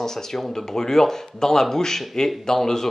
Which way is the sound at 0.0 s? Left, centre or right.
Centre.